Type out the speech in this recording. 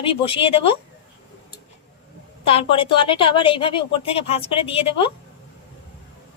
আমি বসিয়ে দেব। তারপরে তোয়ালেটা আবার এইভাবে উপর থেকে ভাঁজ করে দিয়ে দেব।